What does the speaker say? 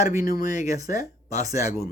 বিনিময়ে গেছে বাসে আগুন।